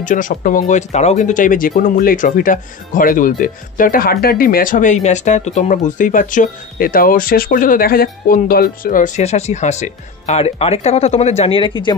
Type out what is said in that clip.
জন্য স্বপ্নভঙ্গ হয়েছে, তারাও কিন্তু চাইবে যে কোনো মূল্যে এই ট্রফিটা ঘরে তুলতে। তো একটা হাড্ডাহাড্ডি ম্যাচ হবে এই ম্যাচটা, তো তোমরা বুঝতেই পারছো। তাও শেষ পর্যন্ত দেখা যাক কোন দল শেষ হাসি হাসে। আর আরেকটা কথা তোমাদের জানিয়ে রাখি যে